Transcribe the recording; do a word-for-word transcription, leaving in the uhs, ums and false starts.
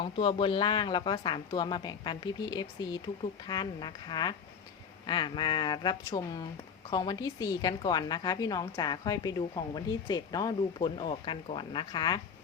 ตัวบนล่างแล้วก็ สาม ตัวมาแบ่งปันพี่ๆ FC ทุกๆท่านนะคะ อ่ามารับชมของวันที่ สี่ กันก่อนนะคะ พี่น้องจ๋าค่อยไปดูของวันที่ เจ็ด เนาะดูผลออกกันก่อนนะคะ